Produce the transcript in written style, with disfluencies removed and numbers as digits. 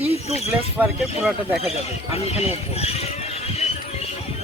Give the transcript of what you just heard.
To village পার্কের পুরোটা দেখা যাবে। আমি এখানে উঠবো।